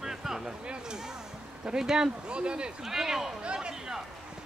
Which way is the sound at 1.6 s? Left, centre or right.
Centre.